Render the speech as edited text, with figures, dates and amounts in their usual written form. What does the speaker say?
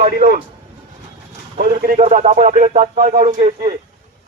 गाडी लावून फळ विक्री करतात. आपण आपल्याकडे तात्काळ काढून घ्यायची.